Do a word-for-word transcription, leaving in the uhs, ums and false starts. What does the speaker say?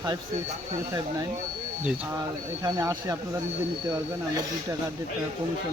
Five six three five nine. জি জি। আর এখানে আসে আপনারা নিজে নিতে পারবেন, আমরা দুই টাকা দেড় টাকা কমিশন।